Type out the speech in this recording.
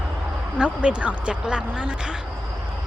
นกบินออกจากรังแล้วนะคะ